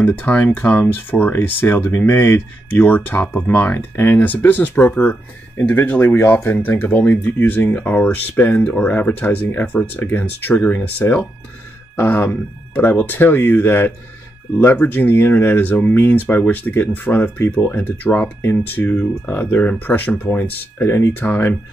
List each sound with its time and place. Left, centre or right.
0.0 s speech: left